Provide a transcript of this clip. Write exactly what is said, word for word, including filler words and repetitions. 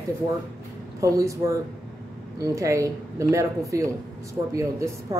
Work, police work, okay, the medical field. Scorpio, this is part.